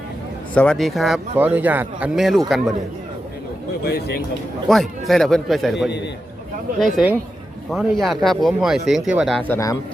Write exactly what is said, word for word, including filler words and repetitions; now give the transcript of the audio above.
สวัสดีครับ ขออนุญาตอันแม่ลูกกันบ่นี่ ไปเสียงครับ โอ้ยใส่ละเพิ่นไปใส่ละเพิ่นอีกยายเสงขออนุญาตครับผมห้อยเสงเทวดาสนาม